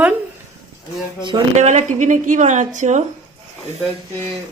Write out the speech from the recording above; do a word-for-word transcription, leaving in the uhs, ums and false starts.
সন্ধ্যেবেলা টিফিনে কি বানাচ্ছ? এটা হচ্ছে।